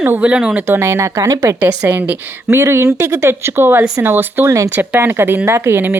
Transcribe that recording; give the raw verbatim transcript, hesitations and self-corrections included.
నువ్వుల నూనెతోనైనా కానీ పెట్టేసేయండి. మీరు ఇంటికి తెచ్చుకోవాల్సిన వస్తువులు నేను చెప్పాను కదా ఇందాక ఎనిమిది.